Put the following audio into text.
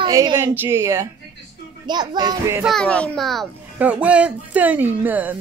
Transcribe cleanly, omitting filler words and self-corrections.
Even Gia That was funny, Mum. That weren't funny, Mum.